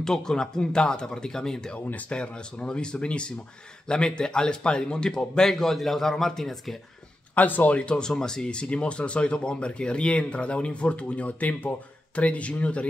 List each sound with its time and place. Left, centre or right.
0.0 s speech: centre
7.3 s speech: left
7.7 s speech: centre